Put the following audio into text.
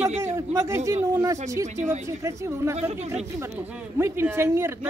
Магазины у нас чистые, вообще красиво. У нас вообще красиво тут. Мы пенсионеры.